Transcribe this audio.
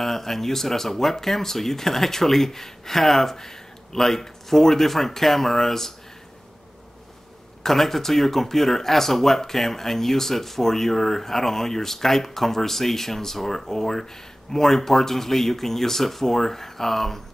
And use it as a webcam, so you can actually have like 4 different cameras connected to your computer as a webcam and use it for your, I don't know, your Skype conversations, or more importantly, you can use it for